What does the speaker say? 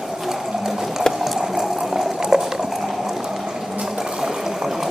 (no speech)